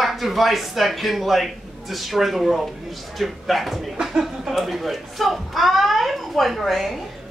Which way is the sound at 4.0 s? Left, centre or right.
Centre.